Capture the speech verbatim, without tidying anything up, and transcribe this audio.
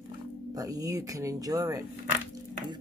But you can endure it. You've